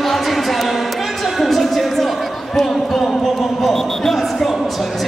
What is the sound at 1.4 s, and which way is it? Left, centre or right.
Music, centre.